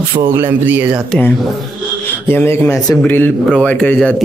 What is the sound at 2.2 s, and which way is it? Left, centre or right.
Speech, left.